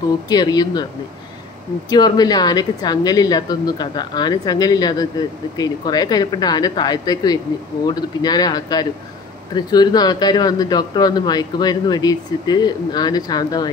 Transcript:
തൂക്കി എറിയുമെന്ന് പറഞ്ഞ്. എനിക്ക് ഓർമ്മയില്ല ആനക്ക് ചങ്ങലില്ലാത്തൊന്നും കഥ. ആന ചങ്ങലില്ലാതെ കുറേ കഴിഞ്ഞപ്പോണ്ട് ആന താഴത്തേക്ക് വരുന്നു, ഓടുന്നു. പിന്നാലെ ആൾക്കാരും തൃശ്ശൂരിൽ നിന്ന് ആൾക്കാർ വന്ന് ഡോക്ടർ വന്ന് മയക്കുമരുന്ന് വെടിയിച്ചിട്ട് ആന ശാന്തമായി.